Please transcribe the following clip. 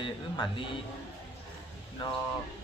Wb mam li no.